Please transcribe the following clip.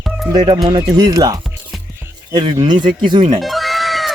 কিন্তু এটা মনে হচ্ছে হিজলা, এর নিচে কিছুই নাই।